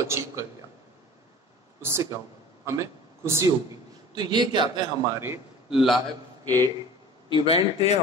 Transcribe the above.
Achieve कर लिया, उससे क्या होगा, हमें खुशी होगी। तो ये क्या थे, हमारे लाइफ के इवेंट थे।